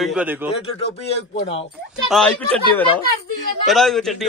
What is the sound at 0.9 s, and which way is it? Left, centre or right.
Speech, centre.